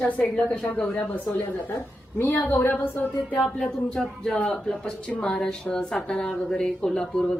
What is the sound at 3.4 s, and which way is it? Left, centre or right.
Speech, centre.